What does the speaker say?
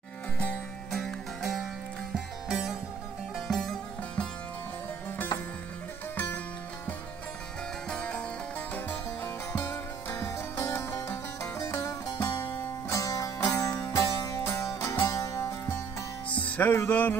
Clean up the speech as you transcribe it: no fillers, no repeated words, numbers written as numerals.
Sevdanın.